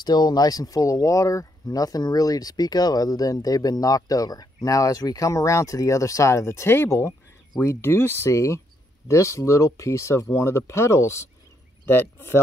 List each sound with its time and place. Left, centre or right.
0.0 s speech: left
11.8 s speech: left